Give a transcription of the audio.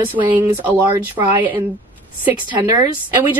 Wings, a large fry, and 6 tenders. And we